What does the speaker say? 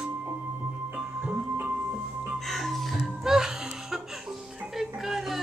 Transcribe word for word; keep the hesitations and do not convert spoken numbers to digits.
Ik kan het.